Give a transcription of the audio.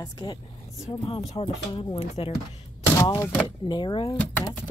Basket. It's sometimes hard to find ones that are tall but narrow. That's